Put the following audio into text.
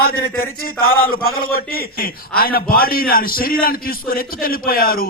సమాధిని తెరిచి తాళాలు పగలగొట్టి ఆయన బాడీని, ఆయన శరీరాన్ని తీసుకొని ఎత్తుకెళ్లిపోయారు.